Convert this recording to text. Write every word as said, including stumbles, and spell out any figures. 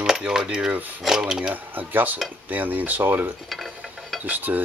With the idea of welding a, a gusset down the inside of it, just to